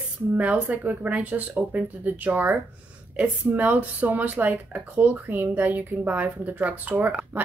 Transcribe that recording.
It smells like when I just opened the jar, it smelled so much like a cold cream that you can buy from the drugstore.